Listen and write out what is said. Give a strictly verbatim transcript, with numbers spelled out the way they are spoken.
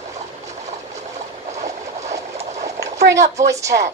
Bring up voice chat.